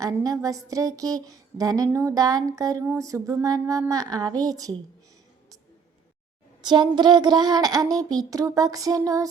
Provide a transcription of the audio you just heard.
અન્ન, વસ્ત્ર કે ધનનું દાન કરવું શુભ માનવામાં આવે છે. ચંદ્રગ્રહણ અને પિતૃપક્ષનો.